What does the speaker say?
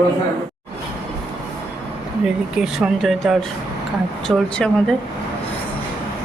এদিকে সঞ্জয় তার কাজ চলছে আমাদের।